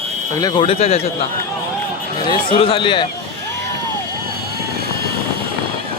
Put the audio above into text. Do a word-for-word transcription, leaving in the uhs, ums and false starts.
सगळे घोडेच आहे त्याच्यातला. रेस सुरू झाली आहे.